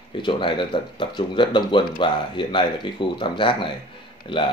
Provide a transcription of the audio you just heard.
Cái chỗ này đang tập trung rất đông quân và hiện nay là cái khu tam giác này là.